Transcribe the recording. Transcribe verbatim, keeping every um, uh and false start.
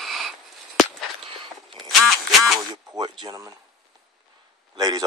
And there go your port, gentlemen. Ladies.